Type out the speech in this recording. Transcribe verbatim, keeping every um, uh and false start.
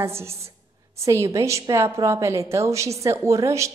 A zis: să iubești pe aproapele tău și să urăști.